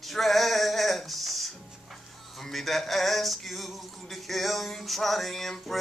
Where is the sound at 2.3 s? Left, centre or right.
Centre.